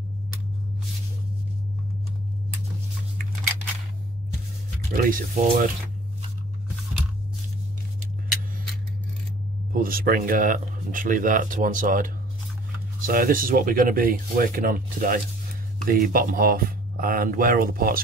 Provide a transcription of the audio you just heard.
Release it forward, pull the spring out and just leave that to one side. So this is what we're going to be working on today, the bottom half and where all the parts